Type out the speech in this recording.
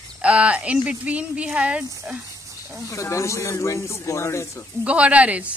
In between we had So then we went to Gohra Ridge, sir. Gohra Ridge.